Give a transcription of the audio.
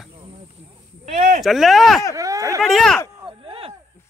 चल चल बढ़िया।